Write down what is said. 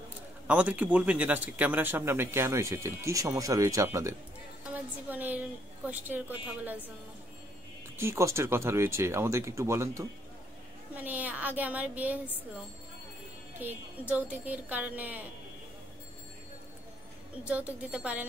আমাদের কি বলবেন যে আজকে ক্যামেরার সামনে আপনি কেন এসেছেন, কি সমস্যা রয়েছে আপনাদের? আমার জীবনের কষ্টের কথা বলার জন্য। কি কষ্টের কথা রয়েছে আমাদেরকে একটু বলেন তো। মানে আগে আমার বিয়ে হয়েছিল, ঠিক যৌতুকের কারণে যৌতুক দিতে পারে।